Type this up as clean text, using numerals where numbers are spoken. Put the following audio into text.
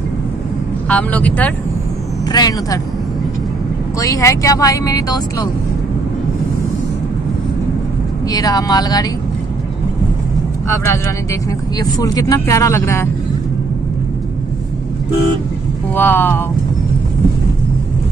हम लोग इधर, ट्रेन उधर। कोई है क्या भाई मेरी दोस्त लोग? ये रहा मालगाड़ी। अब राजरानी देखने को, ये फूल कितना प्यारा लग रहा है, वाह।